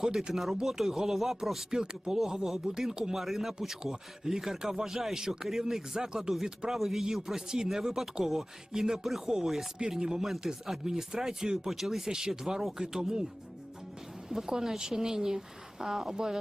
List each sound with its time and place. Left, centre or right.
0.0 s speech: centre
1.7 s speech: centre
14.3 s speech: centre